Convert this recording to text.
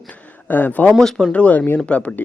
Farm house பண்ணுற ஒரு அருமையான ப்ராப்பர்ட்டி.